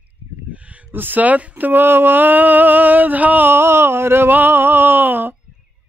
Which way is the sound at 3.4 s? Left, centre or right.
Right.